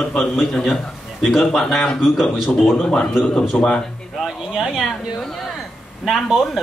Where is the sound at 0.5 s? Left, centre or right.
Centre.